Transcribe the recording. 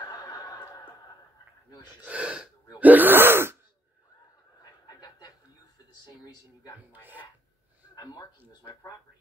I know it's just the real world. I got that for you for the same reason you got me my hat. I'm marking you as my property.